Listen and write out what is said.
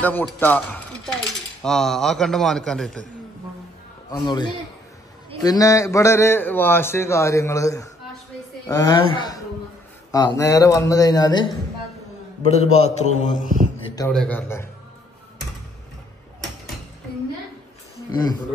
മുട്ട ആ കണ്ട മാനക്കാന്റെ അടുത്ത് വന്നോളി. പിന്നെ ഇവിടെ ഒരു വാഷ് കാര്യങ്ങള്. ആ നേരെ വന്നു കഴിഞ്ഞാല് ഇവിടെ ഒരു ബാത്റൂം. ഏറ്റവും അവിടെയൊക്കെ അല്ലേ?